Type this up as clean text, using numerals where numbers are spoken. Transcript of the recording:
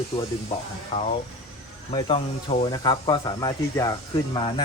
ตัวดึงเบาะของเขา ไม่ต้องโชว์นะครับ ก็สามารถที่จะขึ้นมานั่ง